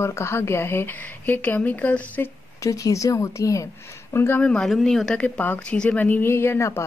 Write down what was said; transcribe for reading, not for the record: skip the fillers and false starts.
और कहा गया है कि केमिकल से जो चीज़ें होती हैं उनका हमें मालूम नहीं होता कि पाक चीज़ें बनी हुई हैं या नापाक।